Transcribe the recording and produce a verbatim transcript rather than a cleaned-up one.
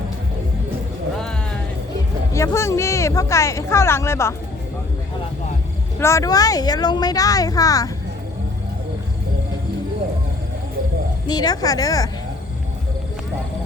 อย่าพึ่งดิพ่อไก่เข้าหลังเลยบอก รอด้วย อย่าลงไม่ได้ค่ะ นี่เด้อค่ะเด้อ